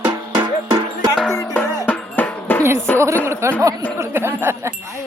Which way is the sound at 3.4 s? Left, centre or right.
Right.